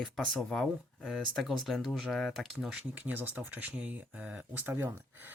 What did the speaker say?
Wpasował z tego względu, że taki nośnik nie został wcześniej ustawiony.